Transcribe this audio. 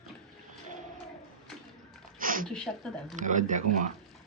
কচুর শাকটা দেখো। এবার দেখো মা।